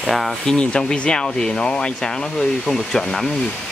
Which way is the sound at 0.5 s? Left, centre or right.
Left.